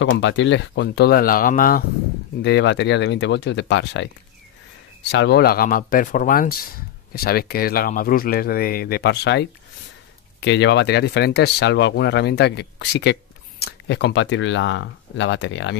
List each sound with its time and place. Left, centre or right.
0.0 s speech: left
5.1 s speech: left